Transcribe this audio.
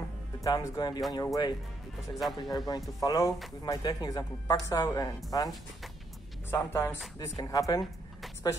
The thumb is going to be on your way, because example you are going to follow with my technique, example Pak Sao and punch. Sometimes this can happen, especially.